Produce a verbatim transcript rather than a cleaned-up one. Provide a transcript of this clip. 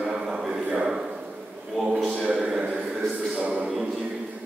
Τα παιδιά, που όπως έλεγα και χθες στη Θεσσαλονίκη,